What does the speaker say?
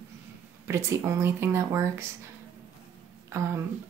But it's the only thing that works.